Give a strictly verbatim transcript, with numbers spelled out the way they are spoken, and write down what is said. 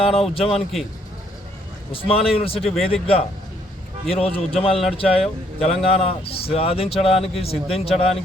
ఉద్యమానికి ఉస్మానియా యూనివర్సిటీ వేదికగా ఈరోజు ఉద్యమాలు నడిచాయో, తెలంగాణ సాధించడానికి, సిద్ధించడానికి.